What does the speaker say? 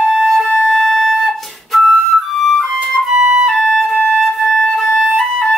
(no speech)